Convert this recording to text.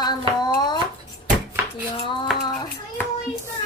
Ano? Yan.